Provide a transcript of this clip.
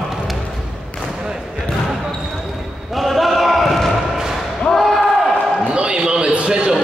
No i mamy trzecią.